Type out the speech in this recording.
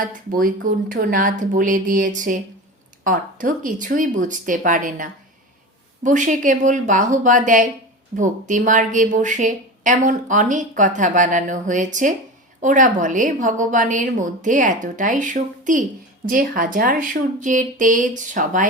বৈকুণ্ঠনাথ বলে দিয়েছে, অর্থ কিছুই বুঝতে পারে না। বসে কেবল বাহবা দেয়। ভক্তিমার্গে বসে এমন অনেক কথা বানানো হয়েছে। ওরা বলে ভগবানের মধ্যে এতটাই শক্তি যে হাজার সূর্যের তেজ সবাই।